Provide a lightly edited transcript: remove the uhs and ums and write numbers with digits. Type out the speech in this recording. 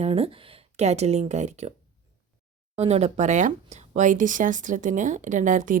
ആണ് കാറ്റലിൻ കാരിക്കോ. ഒന്നുകൂടെ പറയാം. വൈദ്യശാസ്ത്രത്തിന് 2000.